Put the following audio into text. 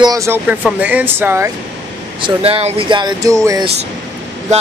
Doors open from the inside. So now we got to do is